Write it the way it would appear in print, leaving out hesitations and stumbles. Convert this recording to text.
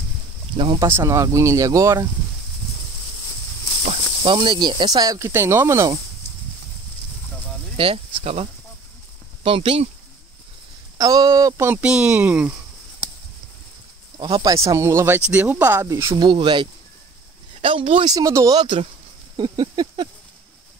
Nós vamos passar numa aguinha ali agora. Vamos, neguinha. Essa égua aqui tem nome ou não? Cavalo aí? É, esse cavalo. Pampim? Ô, Pampim! Ó, rapaz, essa mula vai te derrubar, bicho, burro, velho. É um burro em cima do outro.